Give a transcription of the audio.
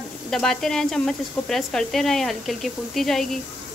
दबाते रहें चम्मच, इसको प्रेस करते रहें, हल्की हल्की फूलती जाएगी।